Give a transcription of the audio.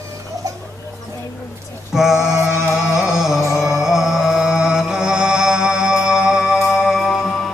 Pana.